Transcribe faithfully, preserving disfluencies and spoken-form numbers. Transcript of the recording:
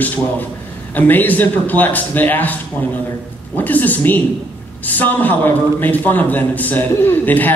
twelve. Amazed and perplexed, they asked one another, "What does this mean?" Some, however, made fun of them and said, "They've had